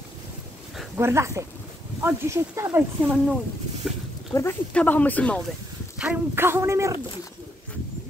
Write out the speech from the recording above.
Guardate, oggi c'è Taba insieme a noi. Guardate il Taba come si muove. Pare un cacone merdoso.